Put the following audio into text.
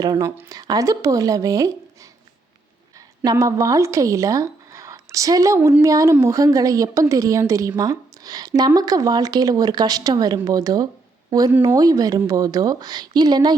அது போலவே நம்ம வாழ்க்கையில் சில உண்மையான முகங்களை எப்போ தெரியும் தெரியுமா? நமக்கு வாழ்க்கையில் ஒரு கஷ்டம் வரும்போதோ, ஒரு நோய் வரும்போதோ, இல்லைன்னா.